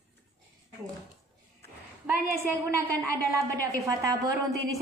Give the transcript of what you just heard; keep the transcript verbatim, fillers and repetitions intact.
Bahan yang saya gunakan adalah bedak Tabur. Untuk ini.